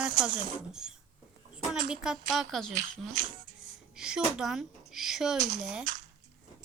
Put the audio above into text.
Kazıyorsunuz. Sonra bir kat daha kazıyorsunuz. Şuradan şöyle.